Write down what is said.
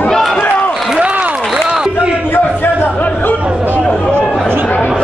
Bravo! Još jedan!